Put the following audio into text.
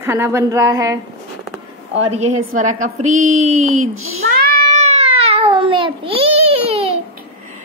खाना बन रहा है और ये है स्वरा का फ्रिज।